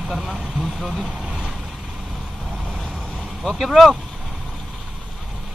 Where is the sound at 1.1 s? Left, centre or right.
Right.